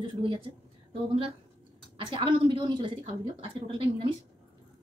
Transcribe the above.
শুরু হয়ে যাচ্ছে। তো বন্ধুরা, আজকে আবার নতুন ভিডিও নিয়ে চলে এসেছি, খাওয়ার ভিডিও। আজকে টোটালটাই নিরামিষ।